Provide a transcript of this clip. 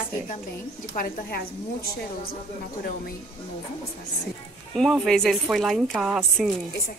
Aqui também, de R$ 40, muito cheiroso. Natura Homem novo, sabe? Uma vez ele foi lá em casa, assim. Esse aqui.